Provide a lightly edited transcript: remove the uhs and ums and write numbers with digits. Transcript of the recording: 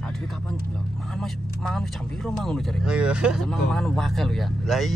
Aduh, kapan lho mangan, Mas, mangan wis jam piro mang ngono jare. Iya. Mang mangan wakil lho ya. Lah.